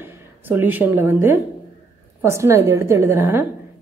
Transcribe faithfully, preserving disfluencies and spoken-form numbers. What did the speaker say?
சொல்யூஷனில் வந்து ஃபஸ்ட்டு நான் இதை எடுத்து எழுதுகிறேன்.